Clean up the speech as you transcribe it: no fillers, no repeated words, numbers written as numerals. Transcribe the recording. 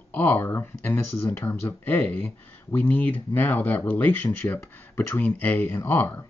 R, and this is in terms of A, we need now that relationship between A and R.